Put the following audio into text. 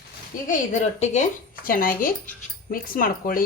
ಈಗ ಇದರೊಟ್ಟಿಗೆ ಚೆನ್ನಾಗಿ ಮಿಕ್ಸ್ ಮಾಡ್ಕೊಳ್ಳಿ.